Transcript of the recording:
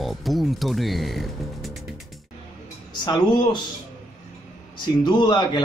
Net. Saludos. Sin duda que